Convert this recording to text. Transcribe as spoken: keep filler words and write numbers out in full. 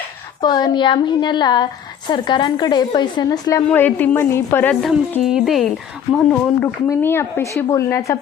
पण या महिन्याला सरकारांकडे पैसे नसल्यामुळे ती मनी परत धमकी देईल, म्हणून रुक्मिणी आप्पेशी बोलण्याचा.